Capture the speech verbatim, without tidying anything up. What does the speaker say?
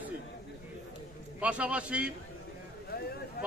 পাশাপাশি।